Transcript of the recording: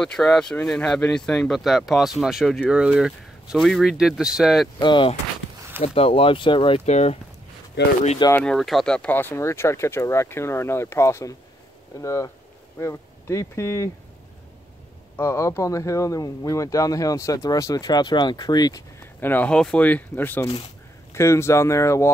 The traps, and we didn't have anything but that possum I showed you earlier. So we redid the set. Got that live set right there. Got it redone where we caught that possum. We're gonna try to catch a raccoon or another possum. And we have a DP up on the hill, and then we went down the hill and set the rest of the traps around the creek. And hopefully there's some coons down there that walk.